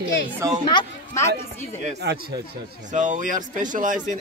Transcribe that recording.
So Math is easy. Yes. Acha. So we are specialized in